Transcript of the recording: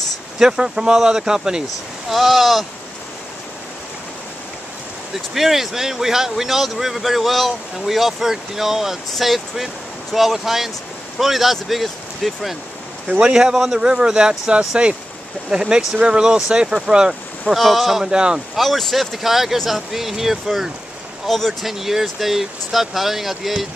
Different from all other companies? The experience, man. We know the river very well, and we offer, you know, a safe trip to our clients. Probably that's the biggest difference. Okay, what do you have on the river that's safe? That makes the river a little safer for folks coming down? Our safety kayakers have been here for over 10 years. They start paddling at the age